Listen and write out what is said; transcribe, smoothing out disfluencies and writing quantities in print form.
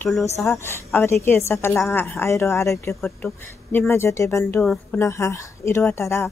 ಸಹ ಅವರಿಗೆ ಸಕಲ ಆಯುರ ಆರೋಗ್ಯ ಕೊಟ್ಟು ನಿಮ್ಮ ಜೊತೆ ಬಂದು ಪುನಃ ಇರುವ ಥರ.